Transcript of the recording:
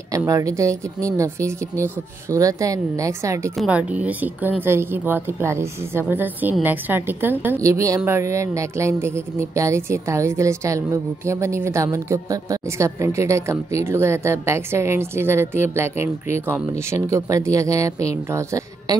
Embroidery देखिए कितनी नफीस, कितनी खूबसूरत है। Next article embroidery sequence जरी की बहुत ही प्यारी सी जबरदस्त सी। नेक्स्ट आर्टिकल ये भी एम्ब्रॉयडरी है। नेक लाइन देखे कितनी प्यारी सी तावीज़ गले स्टाइल में बूटियां बनी हुई दामन के ऊपर। इसका प्रिंटेड है, कंप्लीट लुक रहता है। Back side and sleeve रहती है, black and grey combination के ऊपर दिया गया है। Paint trouser and.